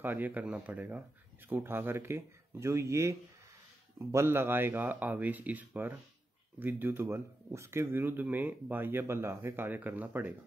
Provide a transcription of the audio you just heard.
कार्य करना पड़ेगा। इसको उठा करके जो ये बल लगाएगा आवेश इस पर, विद्युत बल, उसके विरुद्ध में बाह्य बल लगा के कार्य करना पड़ेगा।